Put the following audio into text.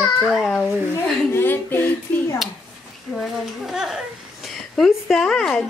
Who's that?